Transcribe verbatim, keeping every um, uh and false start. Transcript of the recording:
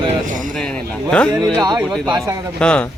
ತೊಂದರೆ ಏನಿಲ್ಲ. ಹಾಂ. ಹಾಂ.